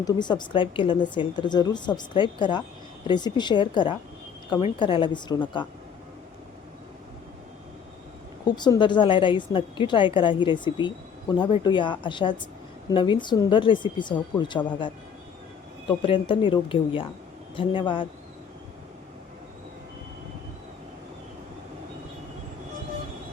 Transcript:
तुम्ही सबस्क्राईब केलं नसेल तर जरूर सबस्क्राईब करा, रेसिपी शेअर करा, कमेंट करायला विसरू नका. खूप सुंदर झाला आहे राईस, नक्की ट्राय करा ही रेसिपी. पुन्हा भेटूया अशाच नवीन सुंदर रेसिपीसह पुढच्या भागात. तोपर्यंत निरोप घेऊया. धन्यवाद.